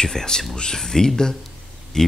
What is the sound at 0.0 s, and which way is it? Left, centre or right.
Speech, left.